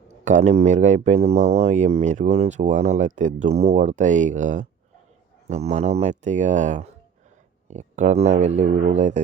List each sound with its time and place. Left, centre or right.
0.3 s speech: right